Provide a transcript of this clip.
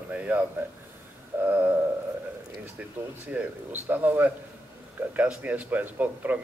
Javne institucije ili ustanove. Kasnije smo je zbog promjene.